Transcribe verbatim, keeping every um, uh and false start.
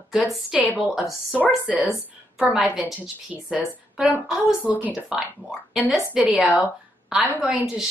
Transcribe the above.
Good stable of sources for my vintage pieces, but I'm always looking to find more. In this video, I'm going to